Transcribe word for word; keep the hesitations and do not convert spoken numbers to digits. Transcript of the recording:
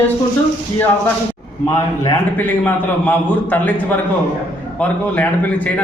చేసుకుంటూ ఈ అవకాశం. మా ల్యాండ్ ఫిల్లింగ్ మాత్రం మా ఊరు తరలించే వరకు వరకు ల్యాండ్ ఫిల్లింగ్ చేయడానికి.